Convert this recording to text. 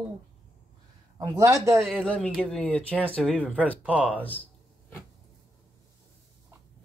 I'm glad that it let me give me a chance to even press pause.